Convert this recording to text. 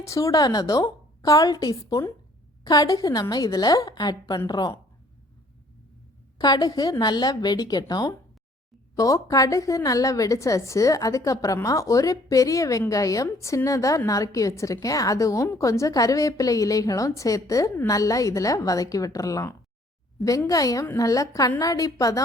சூடானதும் 1/4 டீஸ்பூன் கடுகு நம்ம இதில் ஆட் பண்ணுறோம். கடுகு நல்லா வெடிக்கட்டும். இப்போது கடுகு நல்லா வெடிச்சாச்சு. அதுக்கப்புறமா ஒரு பெரிய வெங்காயம் சின்னதாக நறுக்கி வச்சுருக்கேன். அதுவும் கொஞ்சம் கருவேப்பிலை இலைகளும் சேர்த்து நல்லா இதில் வதக்கி விட்டுறலாம். வெங்காயம் நல்லா கண்ணாடி பதம்.